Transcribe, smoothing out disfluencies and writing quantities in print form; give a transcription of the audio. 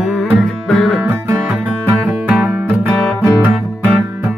Need you, baby.